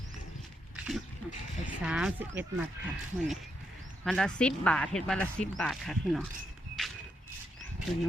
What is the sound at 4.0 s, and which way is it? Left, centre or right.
Speech, centre.